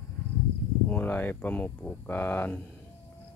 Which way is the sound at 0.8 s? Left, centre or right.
Centre.